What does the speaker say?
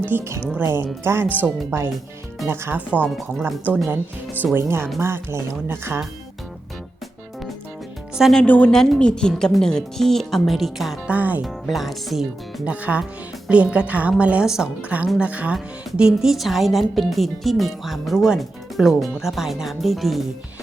ที่แข็งแรงก้านทรงใบนะคะ ฟอร์มของลำต้นนั้นสวยงามมากแล้วนะคะ ซานาดูนั้นมีถิ่นกำเนิดที่อเมริกาใต้บราซิลนะคะ เปลี่ยนกระถางมาแล้ว2ครั้งนะคะ ดินที่ใช้นั้นเป็นดินที่มีความร่วนโปร่งระบายน้ำได้ดี